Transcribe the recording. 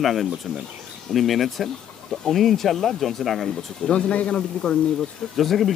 আগামী বছর নেন। উনি মেনেছেন, তো উনি ইনশাল্লাহ জনসন আগামী বছর করবেন। জনসেনাকে কেন বিক্রি করেননি এই বছর? জনসনকে।